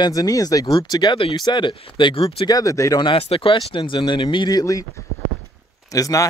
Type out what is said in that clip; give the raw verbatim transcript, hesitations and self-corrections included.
Tanzanians, they group together. You said it. They group together. They don't ask the questions, and then immediately it's not.